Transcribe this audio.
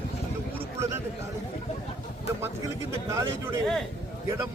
இந்த ஊருக்குள்ளதான் இந்த காலேஜ். இந்த மக்களுக்கு இந்த காலேஜுடைய இடம்.